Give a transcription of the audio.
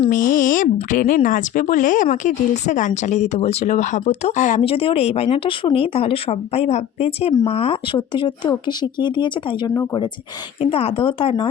মেয়ে ট্রেনে নাচবে বলে আমাকে রিলসে গান চালিয়ে দিতে বলছিল, ভাবো তো। আর আমি যদি ওর এই বায়নাটা শুনি তাহলে সবাই ভাববে যে মা সত্যি সত্যি ওকে শিখিয়ে দিয়েছে তাই জন্য করেছে, কিন্তু আদৌ তা নয়।